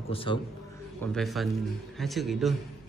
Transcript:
Cột sống. Còn về phần hai chiếc ghế đơn.